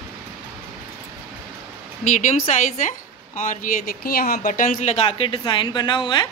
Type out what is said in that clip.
Medium size है। और ये देखें यहाँ बटन्स लगा के डिज़ाइन बना हुआ है।